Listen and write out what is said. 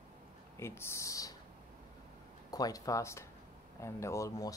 It's quite fast and almost.